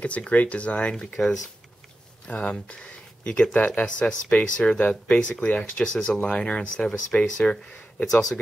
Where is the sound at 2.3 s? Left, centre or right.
Left.